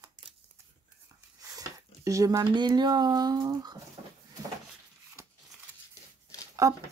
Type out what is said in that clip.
Je m'améliore. Hop.